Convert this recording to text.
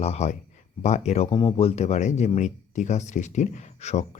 হয়। বা এরকমও বলতে পারে যে মৃত্তিকা সৃষ্টির সক্রিয়।